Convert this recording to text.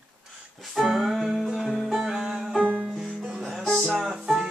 The further out, the less I feel.